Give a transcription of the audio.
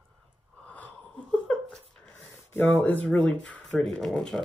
Y'all, it's really pretty. I want y'all